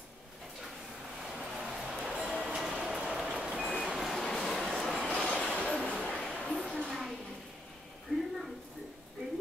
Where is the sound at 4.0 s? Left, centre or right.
Centre.